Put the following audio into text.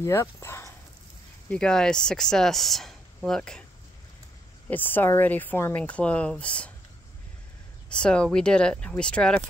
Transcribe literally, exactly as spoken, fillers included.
Yep. You guys, success. Look, it's already forming cloves. So we did it. We stratified.